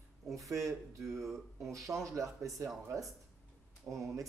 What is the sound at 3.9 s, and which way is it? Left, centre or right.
Speech, right.